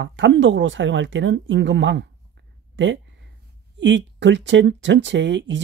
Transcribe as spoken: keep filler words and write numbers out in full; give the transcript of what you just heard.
단독으로 사용할 때는 임금왕, 네, 이 글체 전체의.